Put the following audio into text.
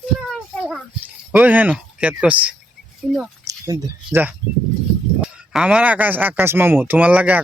ওই হেন খেত করছে, যা। আমার আকাশ, আকাশ মামু তোমার লাগে।